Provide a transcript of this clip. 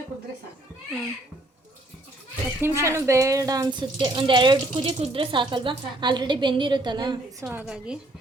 ಕುದ್ರೆ ಸಾಕು. 10 ನಿಮಿಷನೂ ಬೇಡ ಅನಿಸುತ್ತೆ. ಒಂದು ಎರಡು ಕುದಿ ಕುದ್ರೆ ಸಾಕಲ್ವಾ? ಆಲ್ರೆಡಿ ಬೆಂದಿರುತ್ತಲ್ಲ, ಸೊ ಹಾಗಾಗಿ.